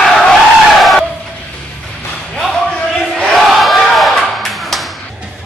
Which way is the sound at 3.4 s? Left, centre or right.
Centre.